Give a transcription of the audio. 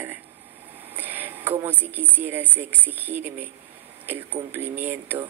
Como si quisieras exigirme el cumplimiento.